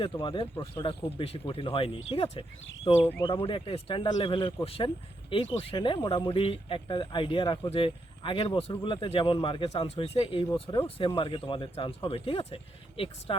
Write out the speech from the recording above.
তোমাদের প্রশ্নটা খুব বেশি কঠিন হয়নি, ঠিক আছে? তো মোটামুটি একটা স্ট্যান্ডার্ড লেভেলের কোশ্চেন। এই কোশ্চেনে মোটামুটি একটা আইডিয়া রাখো যে আগের বছরগুলোতে যেমন মার্কে চান্স হয়েছে, এই বছরেও সেম মার্কে তোমাদের চান্স হবে, ঠিক আছে? এক্সট্রা।